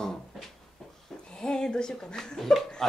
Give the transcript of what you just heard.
どうしようかな。あ。